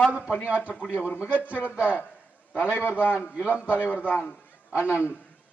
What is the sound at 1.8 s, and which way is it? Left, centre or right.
Speech, left.